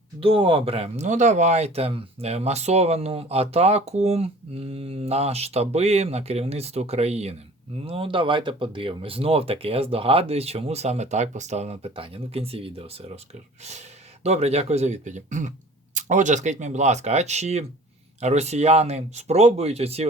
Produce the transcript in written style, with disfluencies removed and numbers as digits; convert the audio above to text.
Добре, ну давайте. Масовану атаку на штаби, на керівництво країни. Ну, давайте подивимось. Знов таки, я здогадуюсь, чому саме так поставлено питання. Ну, в кінці відео все розкажу. Добре, дякую за відповіді. Отже, скажіть мені, будь ласка, а чи росіяни спробують оці